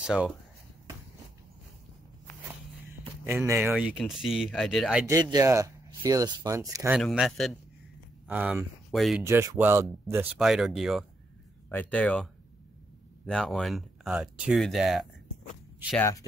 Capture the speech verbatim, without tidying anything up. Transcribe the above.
So, and now you can see I did I did uh, Felix Funt's kind of method, um, where you just weld the spider gear right there, that one, uh, to that shaft.